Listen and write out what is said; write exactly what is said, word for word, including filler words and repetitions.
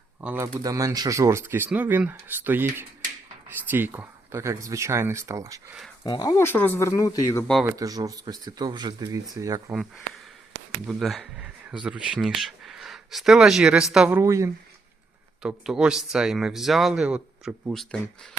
Але буде менша жорсткість. Ну, він стоїть стійко, так як звичайний стелаж. О, а може розвернути і додати жорсткості, то вже дивіться, як вам буде зручніше. Стелажі реставруємо. Тобто ось цей ми взяли, от, припустимо.